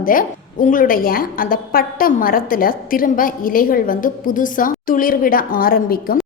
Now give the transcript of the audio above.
உங்களுடைய அந்த பட்ட மரத்தில் திரும்ப இலைகள் வந்து புதுசாக துளிர்விட ஆரம்பிக்கும்.